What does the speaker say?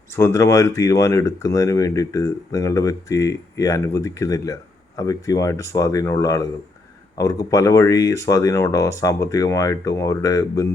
സ്വതന്ത്രമായൊരു തീരുമാനം എടുക്കുന്നതിന് വേണ്ടിയിട്ട് നിങ്ങളുടെ വ്യക്തിയെ അനുവദിക്കുന്നില്ല. ആ വ്യക്തിയുമായിട്ട് സ്വാധീനമുള്ള ആളുകൾ, അവർക്ക് പല വഴി സ്വാധീനമുണ്ടാവാം. സാമ്പത്തികമായിട്ടും അവരുടെ.